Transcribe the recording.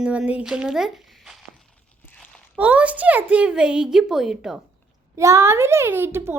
ഇന്ന് വന്നിരിക്കുന്നത്. ഓസ്റ്റി അത്തി വൈകി പോയിട്ടോ. രാവിലെ എണീറ്റ്.